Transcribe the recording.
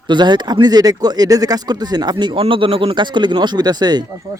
তো যাই হোক, আপনি যে এটা যে কাজ করতেছেন, আপনি অন্য ধরনের কোনো কাজ করলে কোনো অসুবিধা আছে? অল্প।